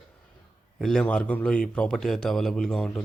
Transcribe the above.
వెళ్ళే మార్గంలో ఈ ప్రాపర్టీ అయితే అవైలబుల్గా ఉంటుంది.